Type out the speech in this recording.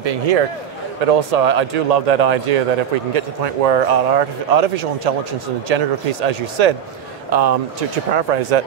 Being here, but also I do love that idea that if we can get to the point where our artificial intelligence and the generative piece, as you said, to paraphrase that,